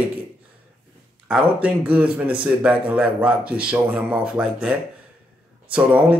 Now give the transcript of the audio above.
It. I don't think Good's gonna sit back and let Rock just show him off like that. So the only